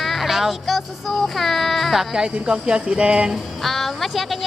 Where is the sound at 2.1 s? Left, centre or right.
Centre.